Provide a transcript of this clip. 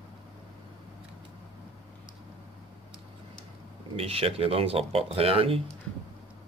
بالشكل ده نظبطها يعني.